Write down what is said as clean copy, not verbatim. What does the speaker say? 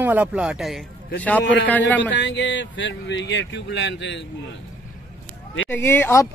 वाला प्लाट है ये शाहपुर कांजरा में बताएंगे फिर ये ट्यूब लाइन से। ये आप।